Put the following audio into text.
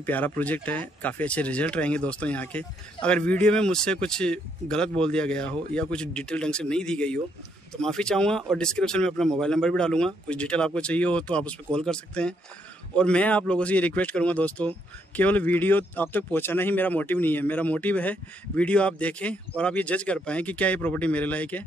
प्यारा प्रोजेक्ट है, काफ़ी अच्छे रिजल्ट रहेंगे दोस्तों यहाँ के। अगर वीडियो में मुझसे कुछ गलत बोल दिया गया हो या कुछ डिटेल ढंग से नहीं दी गई हो तो माफ़ी चाहूँगा, और डिस्क्रिप्शन में अपना मोबाइल नंबर भी डालूँगा, कुछ डिटेल आपको चाहिए हो तो आप उस पर कॉल कर सकते हैं। और मैं आप लोगों से ये रिक्वेस्ट करूँगा दोस्तों, केवल वीडियो आप तक पहुँचाना ही मेरा मोटिव नहीं है। मेरा मोटिव है वीडियो आप देखें और आप ये जज कर पाएँ कि क्या ये प्रॉपर्टी मेरे लायक है।